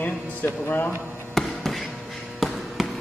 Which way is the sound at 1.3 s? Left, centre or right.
Centre.